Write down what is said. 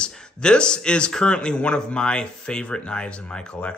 This is currently one of my favorite knives in my collection.